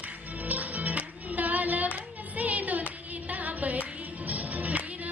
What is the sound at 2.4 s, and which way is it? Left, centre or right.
Child singing, right.